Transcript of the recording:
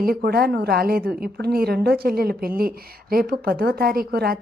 పెళ్లి కూడా నువ్వు రాలేదు. ఇప్పుడు నీ రెండో చెల్లెలు పెళ్లి రేపు 10వ తారీఖు రాత్రి.